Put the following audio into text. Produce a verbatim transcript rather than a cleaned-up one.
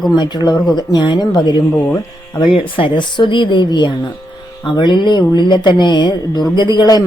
മറ്റുള്ളവർക്കൊക്കെ ജ്ഞാനം പകരുമ്പോൾ അവൾ സരസ്വതി ദേവിയാണ്. അവളിലെ ഉള്ളിലെ തന്നെ ദുർഗതികളെ.